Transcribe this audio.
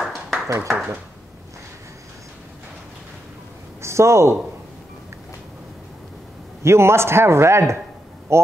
Thank you. So, you must have read or